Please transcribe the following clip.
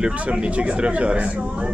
Lift से हम नीचे की तरफ जा रहे हैं।